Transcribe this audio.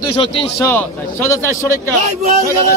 200 300 6400 টাকা।